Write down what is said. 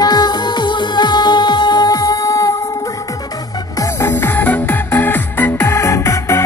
Đau lòng.